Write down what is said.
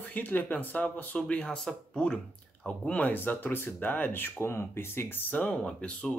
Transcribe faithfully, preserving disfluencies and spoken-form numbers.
Hitler pensava sobre raça pura. Algumas atrocidades, como perseguição a pessoas